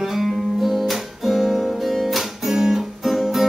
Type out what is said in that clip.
(no speech)